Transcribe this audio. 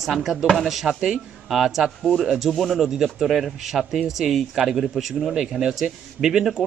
সানখাত দোকানের সাথেই চাঁদপুর যুব উন্নয়ন অধিদপ্তরের সাথেই হচ্ছে এই কারিগরি প্রশিক্ষণ। এখানে হচ্ছে বিভিন্ন।